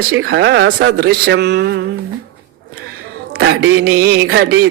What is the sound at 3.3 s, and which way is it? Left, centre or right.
Speech, right.